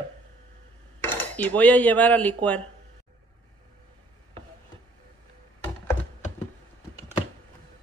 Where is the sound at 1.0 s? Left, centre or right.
Centre.